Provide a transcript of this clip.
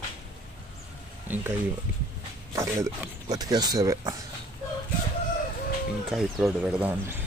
ఇంకా ఇవి పర్లేదు, బతికేస్తావే. ఇంకా ఇక్కడ ఒకటి పెడదామండి.